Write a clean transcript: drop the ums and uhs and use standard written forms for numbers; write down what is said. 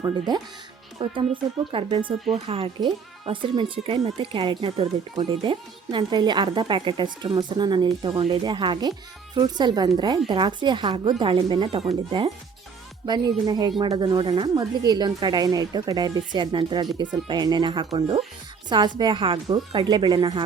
ಕೊಂಡಿದ್ದೆ. ಕೊತ್ತಂಬರಿ ಸೊಪ್ಪು, ಕರ್ಬೇವಿನ ಸೊಪ್ಪು ಹಾಗೆ ಹಸಿರು ಮೆಣಸಿನ್ಕಾಯಿ ಮತ್ತು ಕ್ಯಾರೆಟ್ನ ತುರಿದಿಟ್ಕೊಂಡಿದ್ದೆ. ನಂತರ ಇಲ್ಲಿ ಅರ್ಧ ಪ್ಯಾಕೆಟಷ್ಟು ಮೊಸರನ್ನ ನಾನು ಇಲ್ಲಿ ತೊಗೊಂಡಿದ್ದೆ. ಹಾಗೆ ಫ್ರೂಟ್ಸಲ್ಲಿ ಬಂದರೆ ದ್ರಾಕ್ಷಿ ಹಾಗೂ ದಾಳಿಂಬೆನ ತೊಗೊಂಡಿದ್ದೆ. ಬನ್ನಿ, ಇದನ್ನು ಹೇಗೆ ಮಾಡೋದು ನೋಡೋಣ. ಮೊದಲಿಗೆ ಇಲ್ಲೊಂದು ಕಡಾಯಿನ ಇಟ್ಟು, ಕಡಾಯಿ ಬಿಸಿ ಆದ ನಂತರ ಅದಕ್ಕೆ ಸ್ವಲ್ಪ ಎಣ್ಣೆನ ಹಾಕ್ಕೊಂಡು ಸಾಸಿವೆ ಹಾಗೂ ಕಡಲೆಬೇಳೆನ.